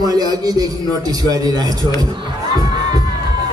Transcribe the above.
मैले अघिदेखि नोटिस गरिरहेको छु है।